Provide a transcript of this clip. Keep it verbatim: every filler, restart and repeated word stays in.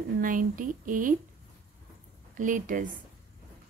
ninety-eight liters.